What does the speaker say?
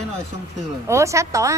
Ủa, sab tod.